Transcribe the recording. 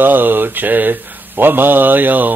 Che Wamaya.